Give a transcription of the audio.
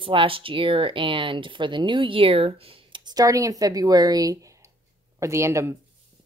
Last year, and for the new year, starting in February or the end of